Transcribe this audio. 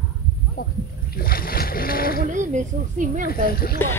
När jag håller i mig så simmar jag inte ens.